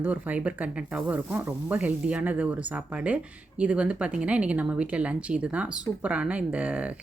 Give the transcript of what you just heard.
ஒரு ஃபைபர் கண்டென்ட்டாகவும் இருக்கும். ரொம்ப ஹெல்த்தியானது ஒரு சாப்பாடு. இது வந்து பார்த்திங்கன்னா இன்றைக்கி நம்ம வீட்டில் லஞ்ச் இதுதான். சூப்பரான இந்த.